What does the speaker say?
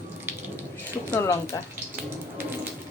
শুকনো লঙ্কা।